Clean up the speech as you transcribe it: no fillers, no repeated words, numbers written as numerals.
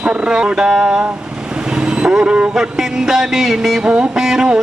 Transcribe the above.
కుర్రోడా, bore కొట్టిందని నీవు beer.